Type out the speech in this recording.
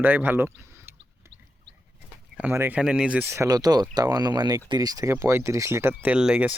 ভালো। আমার এখানে নিজের স্যালো তো, তাও আনুমানিক 30 থেকে 35 লিটার তেল লেগেছে।